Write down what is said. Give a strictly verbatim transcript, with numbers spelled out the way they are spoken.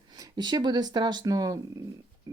І ще буде страшно.